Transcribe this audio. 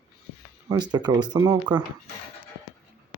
Ось така установка.